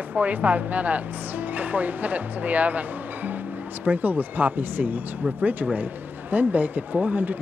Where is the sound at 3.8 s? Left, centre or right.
Right.